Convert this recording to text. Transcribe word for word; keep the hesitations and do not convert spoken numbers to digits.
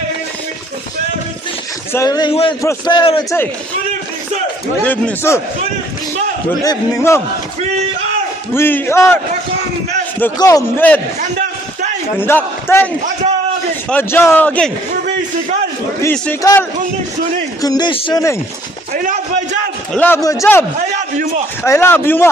Sailing with prosperity. Good evening, sir. Good evening, sir. Good evening, ma'am. Good evening, ma'am. We are We are the ComEd. The ComEd. Conducting conducting a jogging a jogging for physical physical conditioning. Conditioning. I love my job. I love my job. I love you, ma. I love you, ma.